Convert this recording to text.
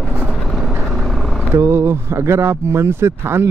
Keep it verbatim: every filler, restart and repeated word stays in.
तो अगर आप मन से ठान।